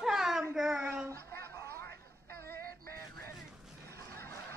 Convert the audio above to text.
Time, girl. Have a heart and a head man ready.